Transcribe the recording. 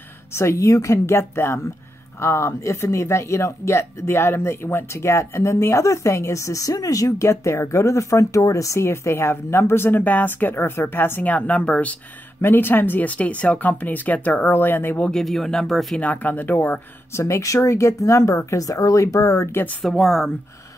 So you can get them if in the event you don't get the item that you went to get. And then the other thing is, as soon as you get there, go to the front door to see if they have numbers in a basket or if they're passing out numbers. Many times the estate sale companies get there early and they will give you a number if you knock on the door. So make sure you get the number, because the early bird gets the worm.